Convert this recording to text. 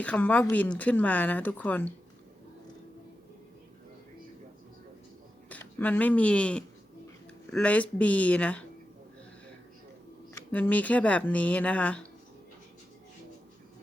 คำว่า win ขึ้นมานะทุกคน มันไม่มี เลสบีนะ มันมีแค่แบบนี้นะคะ